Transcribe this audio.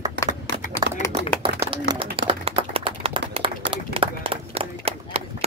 Thank you. Very much. Thank you, guys. Thank you.